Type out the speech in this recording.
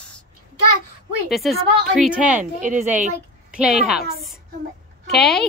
God, wait, this is pretend. It is a playhouse. Okay?